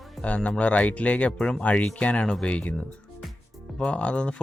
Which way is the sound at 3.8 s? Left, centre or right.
Centre.